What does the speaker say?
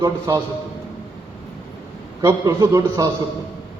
ದೊಡ್ಡ ಸಾಹಸ ಇತ್ತು, ಕಬ್ಬು ಕಳಿಸೋ ದೊಡ್ಡ ಸಾಹಸ ಇತ್ತು.